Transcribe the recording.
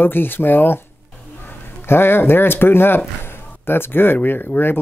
Smoky smell. Oh yeah, there it's booting up. That's good. We're able